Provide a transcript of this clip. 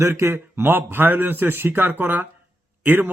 Mob ভায়োলেন্সের শিকার করা, এর।